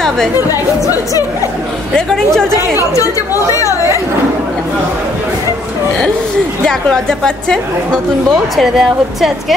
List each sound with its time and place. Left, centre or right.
0.5 s speech: left
2.0 s a woman's voice: centre
6.6 s a woman's voice: centre